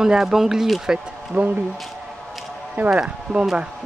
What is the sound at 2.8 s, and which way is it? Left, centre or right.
Speech, centre.